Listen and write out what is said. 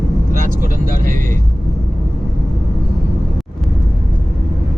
Rajkot Ahmedabad highway.